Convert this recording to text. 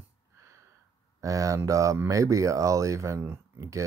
And maybe I'll even get